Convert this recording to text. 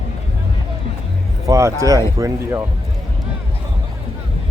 ฟ้าแจ้งผืนเดียว